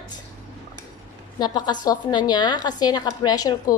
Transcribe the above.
Napaka-soft na niya kasi naka-pressure cook.